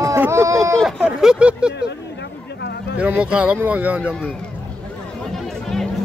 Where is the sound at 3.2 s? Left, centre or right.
Centre.